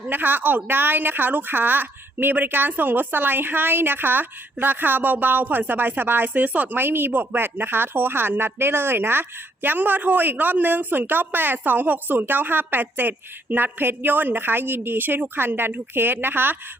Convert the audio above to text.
นะคะออกได้นะคะลูกค้ามีบริการส่งรถสไลด์ให้นะคะ ราคาเบาๆ ผ่อนสบายๆ ซื้อสดไม่มีบวก VAT นะคะ โทรหานัดได้เลยนะ ย้ำเบอร์โทรอีกรอบนึง 0982609587 นัดเพชรยนต์นะคะ ยินดีช่วยทุกคันดันทุกเคสนะคะ